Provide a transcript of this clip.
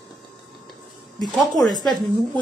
Because kò respect mi.